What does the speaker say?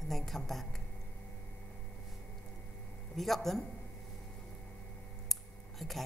And then come back. Have you got them? Okay.